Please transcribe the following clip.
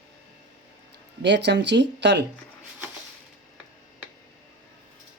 2 ચમચી તલ.